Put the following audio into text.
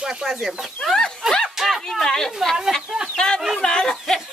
Twazyèm. Pi mal. Pi mal.